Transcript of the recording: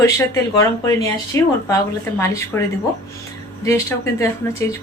সরিষার তেল গরম করে নিয়ে আসছি, ওর পাগুলোতে মালিশ করে দেবো। ড্রেসটাও কিন্তু এখনও চেঞ্জ।